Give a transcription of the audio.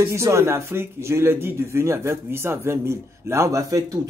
Ceux qui sont en Afrique, je leur dis de venir avec 820 000. Là, on va faire tout.